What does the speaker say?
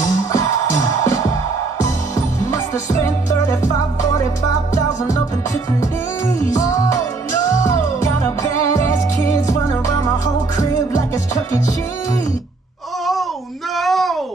Must have spent 35, 45,000 up in Tiffany's. Oh no! Got a badass kids running around my whole crib like it's Chuck E. Cheese. Oh no!